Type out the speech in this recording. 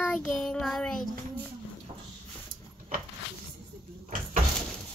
Vlogging already.